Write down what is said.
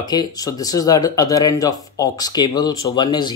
Okay, so this is the other end of aux cable. So one is